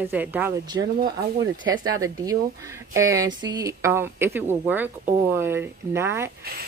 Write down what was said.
Is at Dollar General. I want to test out a deal and see if it will work or not.